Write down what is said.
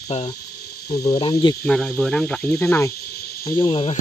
Vừa đang dịch mà lại vừa đang rảnh như thế này. Nói chung là.